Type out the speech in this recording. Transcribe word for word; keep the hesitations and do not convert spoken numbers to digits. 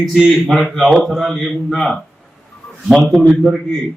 నుంచి మనకు అవసరాలు ఏమున్నా మంత్రులు ఇద్దరికి.